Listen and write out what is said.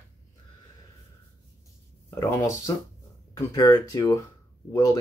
I'd almost compare it to welding.